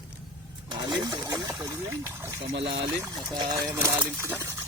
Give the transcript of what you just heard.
Malalim, pwede na, pwede na yan. Nasa malalim sila.